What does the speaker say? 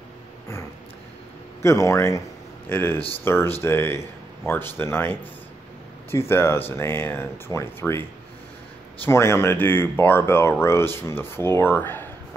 Good morning. It is Thursday, March the 9th, 2023. This morning I'm going to do barbell rows from the floor.